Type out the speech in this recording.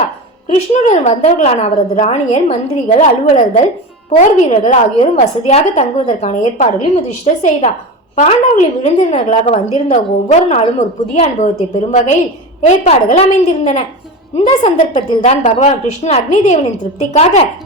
கிருஷ்ணனுடன் வந்தவர்களான அவரது ராணியர், மந்திரிகள், அலுவலர்கள், போர் வீரர்கள் ஆகியோரும் வசதியாக தங்குவதற்கான ஏற்பாடுகளையும் யுதிஷ்டிரர் செய்தார். பாண்டவர்களின் விருந்தினர்களாக வந்திருந்த ஒவ்வொரு நாளும் ஒரு புதிய அனுபவத்தை பெறும் வகையில் ஏற்பாடுகள் அமைந்திருந்தன. இந்த சந்தர்ப்பத்தில் தான் பகவான் கிருஷ்ணன் அக்னி தேவனின் திருப்திக்காக